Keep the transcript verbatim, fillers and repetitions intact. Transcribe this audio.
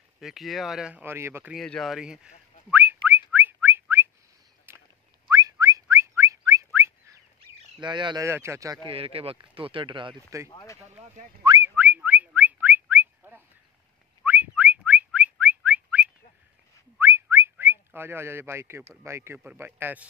एक ये आ रहा है और ये बकरियां जा रही हैं। ले जा ले जा चाचा, घेर के बक तोते डरा दिते ही। आ जा आ जा बाइक के ऊपर, बाइक के ऊपर, बाइक एस।